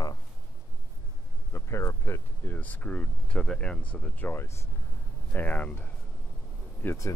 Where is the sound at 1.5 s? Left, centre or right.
Left.